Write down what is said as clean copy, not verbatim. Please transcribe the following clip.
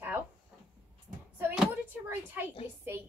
So in order to rotate this seat,